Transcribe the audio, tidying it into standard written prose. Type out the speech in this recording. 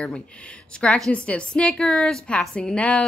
Me. Scratch and Sniff Snickers, Passing Notes.